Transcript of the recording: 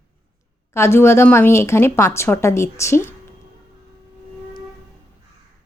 কাজু বাদাম আমি এখানে 5-6টা দিচ্ছি।